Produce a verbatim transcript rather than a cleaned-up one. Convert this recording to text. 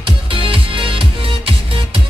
(no speech)